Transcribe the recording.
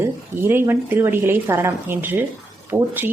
இறைவன் திருவடிகளே சரணம் என்று போற்றி.